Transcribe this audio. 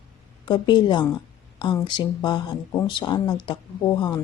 Kabilang ang simbahan kung saan nagtakbuhan.